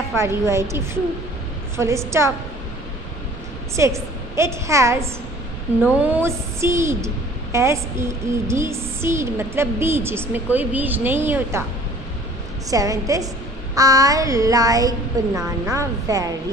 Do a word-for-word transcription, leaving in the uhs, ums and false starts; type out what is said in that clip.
F R U I T fruit, full stop. Six, it has no seed, S E E D seed मतलब बीज, इसमें कोई बीज नहीं होता। Seventh is I like banana very.